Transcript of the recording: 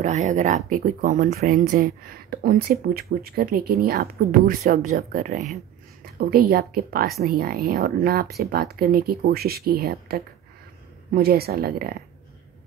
रहा है। अगर आपके कोई कॉमन फ्रेंड्स हैं तो उनसे पूछ पूछ कर, लेकिन ये आपको दूर से ऑब्जर्व कर रहे हैं। ओके, ये आपके पास नहीं आए हैं और ना आपसे बात करने की कोशिश की है अब तक, मुझे ऐसा लग रहा है।